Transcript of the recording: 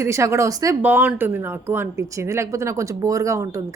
శిరీష కూడా వస్తే బాగుంటుంది నాకు అనిపించింది. లేకపోతే నాకు కొంచెం బోర్గా ఉంటుంది.